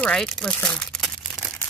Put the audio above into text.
Right, listen.